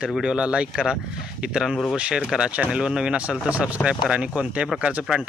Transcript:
तर व्हिडिओला लाईक करा, इतरांबरोबर शेअर करा. चॅनलवर नवीन असाल तर सबस्क्राईब करा आणि कोणत्याही प्रकारचं प्लांटेशन.